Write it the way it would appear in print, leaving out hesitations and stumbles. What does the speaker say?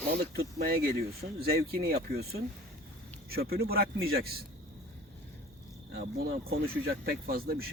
Balık tutmaya geliyorsun, zevkini yapıyorsun, çöpünü bırakmayacaksın. Ya buna konuşacak pek fazla bir şey.